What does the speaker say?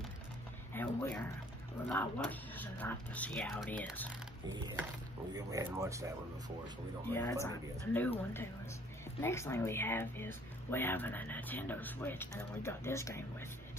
And we might watch this tonight to see how it is. Yeah, we hadn't watched that one before, so we don't know how Yeah, it's a new one to us. Next thing we have is we have a Nintendo Switch, and we got this game with it.